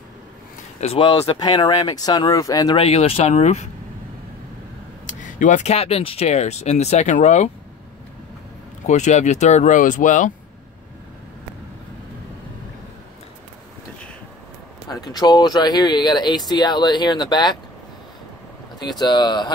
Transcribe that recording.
as well as the panoramic sunroof and the regular sunroof. You have captain's chairs in the second row. Of course, you have your third row as well. Kind of controls right here. You got an AC outlet here in the back. I think it's a